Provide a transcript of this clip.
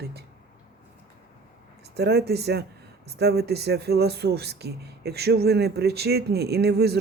Старайтеся ставитися філософськи. Якщо ви не причетні і не ви.